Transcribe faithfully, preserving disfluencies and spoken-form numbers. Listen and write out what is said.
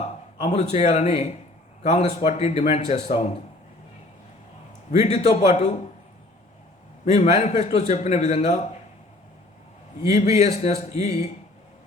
అమలు చేయాలని Congress party demand చేస్తూ ఉంది. వీటితో పాటు మీ మేనిఫెస్టో చెప్పిన విధంగా ఈబీఎస్ ఈ.